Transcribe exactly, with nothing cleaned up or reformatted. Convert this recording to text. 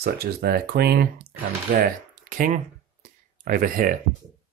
such as their queen and their king over here.